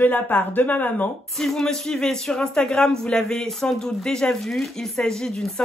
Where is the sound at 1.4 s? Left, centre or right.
Centre.